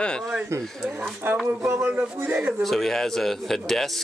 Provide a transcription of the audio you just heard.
So he has a desk.